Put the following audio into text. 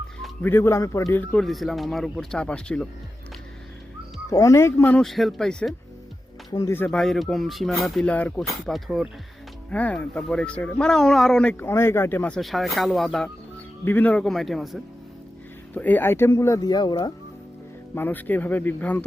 ভিডিওগুলো আমি পরে ডিলিট করে দিয়েছিলাম, আমার উপর চাপ আসছিল। তো অনেক মানুষ হেল্প পাইছে, ফোন দিছে ভাই এরকম সীমানা পিলার, কষ্টি পাথর, হ্যাঁ, তারপর এক্সট্রা মানে আরও অনেক অনেক আইটেম আছে, কালো আদা, বিভিন্ন রকম আইটেম আছে। তো এই আইটেমগুলো দিয়া ওরা মানুষকে এভাবে বিভ্রান্ত।